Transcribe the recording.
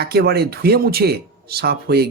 একেবারে ধুয়ে মুছে সাফ হয়ে।